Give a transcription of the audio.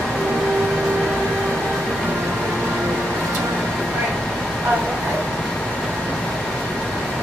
All right.